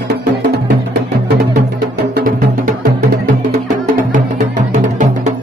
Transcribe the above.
(no speech)